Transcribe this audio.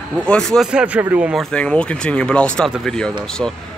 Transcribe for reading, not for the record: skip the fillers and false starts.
Let's have Trevor do one more thing and we'll continue, but I'll stop the video though. So.